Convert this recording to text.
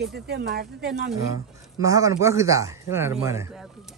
မၤဟါကီးနပှၤဃုသး တမၢန့ၣ်,